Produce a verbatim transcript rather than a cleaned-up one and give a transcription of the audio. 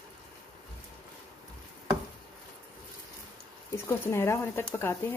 इसको सुनहरा होने तक पकाते हैं।